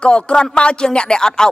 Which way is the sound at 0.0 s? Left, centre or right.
Left.